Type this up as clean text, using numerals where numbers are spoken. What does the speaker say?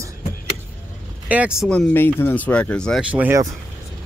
Excellent maintenance records. I actually have